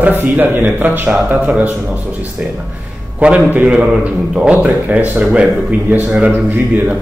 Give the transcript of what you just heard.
Trafila viene tracciata attraverso il nostro sistema. Qual è l'ulteriore valore aggiunto? Oltre che essere web, quindi essere raggiungibile da